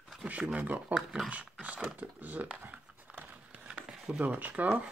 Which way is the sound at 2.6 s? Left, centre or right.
Right.